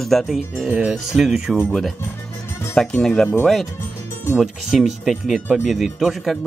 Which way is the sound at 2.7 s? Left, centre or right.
Centre.